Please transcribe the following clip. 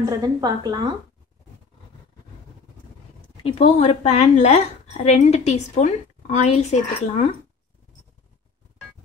பண்ணுறதுன்னு பார்க்கலாம். இப்போது ஒரு பேனில் 2 டீஸ்பூன் ஆயில் சேர்த்துக்கலாம்.